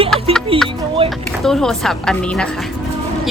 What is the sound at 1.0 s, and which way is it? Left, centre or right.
Speech, centre.